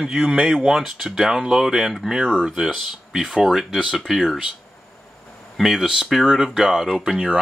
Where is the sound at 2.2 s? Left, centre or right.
Centre.